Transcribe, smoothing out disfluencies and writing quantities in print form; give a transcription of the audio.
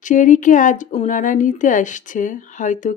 চেরিকে আজ ওনারা নিতে আসছে, হয়তো।